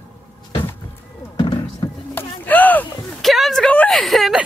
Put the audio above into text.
Cam's going in!